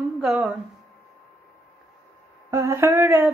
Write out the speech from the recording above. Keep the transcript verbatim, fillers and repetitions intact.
Gone. I heard.